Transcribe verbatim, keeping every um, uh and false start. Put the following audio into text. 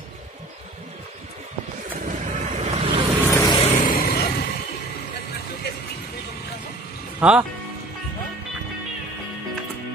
हाँ।